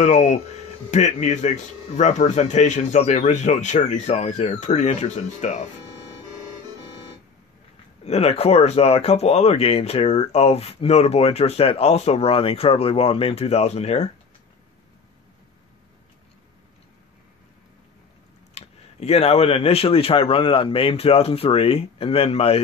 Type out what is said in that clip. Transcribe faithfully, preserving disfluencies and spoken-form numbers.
Little bit music representations of the original Journey songs here. Pretty interesting stuff. And then, of course, uh, a couple other games here of notable interest that also run incredibly well in MAME two thousand here. Again, I would initially try running it on MAME two thousand three, and then my